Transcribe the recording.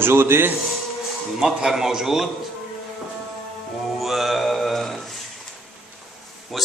موجودة، المطهر موجود.